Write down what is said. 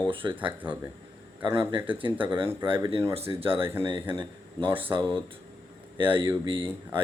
অবশ্যই থাকতে হবে। কারণ আপনি একটা চিন্তা করেন, প্রাইভেট ইউনিভার্সিটি যারা এখানে north south, AIUB,